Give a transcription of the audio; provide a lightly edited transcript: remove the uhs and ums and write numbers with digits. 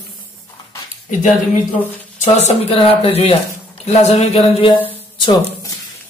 વિદ્યાર્થી મિત્રો, 6 સમીકરણ આપણે જોયા. કેટલા સમીકરણ જોયા? 6.